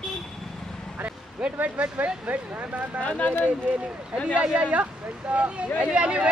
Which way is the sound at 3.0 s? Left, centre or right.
Left.